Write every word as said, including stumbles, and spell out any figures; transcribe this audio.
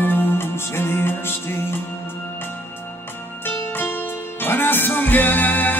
In the interstate. But now some guy.